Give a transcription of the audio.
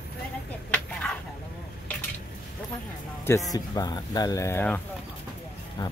ถ้วยละ70 บาทค่ะลูก ลูกมาหาน้อง 70 บาทได้แล้ว